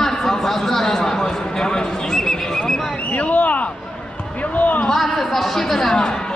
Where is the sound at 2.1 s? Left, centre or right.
Centre.